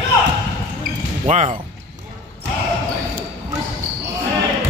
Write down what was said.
Wow.